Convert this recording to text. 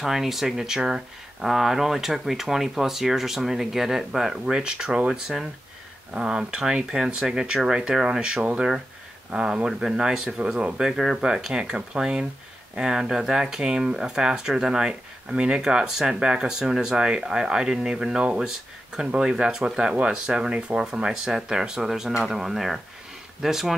Tiny signature. It only took me 20 plus years or something to get it, but Rich Troedson, tiny pen signature right there on his shoulder. Would have been nice if it was a little bigger, but can't complain. And that came faster than I mean, it got sent back as soon as I didn't even know it was, couldn't believe that's what that was, 74 for my set there. So there's another one there. This one.